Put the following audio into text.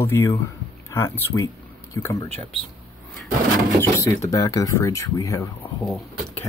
Bellevue hot and sweet cucumber chips. And as you see at the back of the fridge, we have a whole